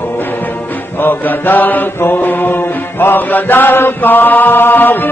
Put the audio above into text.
Xooga dalko, xooga dalko.